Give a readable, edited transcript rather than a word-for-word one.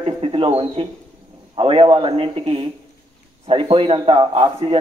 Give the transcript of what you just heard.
స్థితిలో ఉంచి అవయవాలన్నింటికీ సరిపోయినంత ఆక్సిజన్.